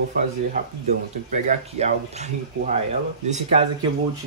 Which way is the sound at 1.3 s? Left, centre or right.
Right.